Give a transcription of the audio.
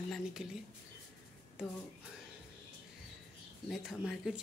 लाने के लिए। तो मैं थोड़ा मार्केट।